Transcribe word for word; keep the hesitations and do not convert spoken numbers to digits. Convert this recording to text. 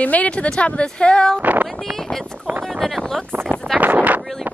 We made it to the top of this hill. Windy, it's colder than it looks because it's actually really,